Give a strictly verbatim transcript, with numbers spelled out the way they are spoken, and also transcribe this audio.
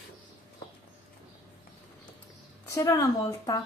C'era una volta.